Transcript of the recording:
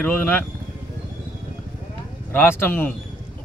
రోజున రాష్ట్రము